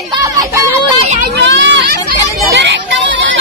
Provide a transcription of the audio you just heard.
Babay sa nyo! Direkta.